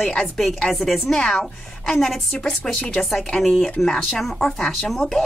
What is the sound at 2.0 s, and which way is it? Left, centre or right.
A woman's voice, centre.